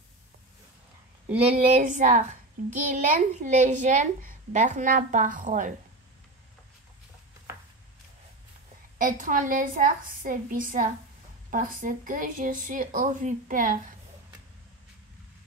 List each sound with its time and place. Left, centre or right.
1.7 s speech: right
8.9 s speech: right